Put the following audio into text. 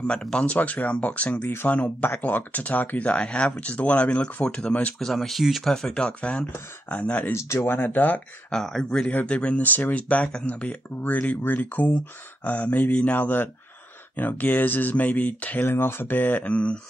Back to Bunzbox, we are unboxing the final backlog Totaku that I have, which is the one I've been looking forward to the most because I'm a huge Perfect Dark fan, and that is Joanna Dark. I really hope they bring this series back. I think that'd be really, really cool. Maybe now that, you know, Gears is maybe tailing off a bit and